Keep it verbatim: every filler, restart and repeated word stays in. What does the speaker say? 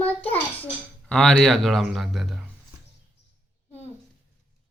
ક્યાં છે? હા, રિયા ગળામાં નાખ દાદા. હમ.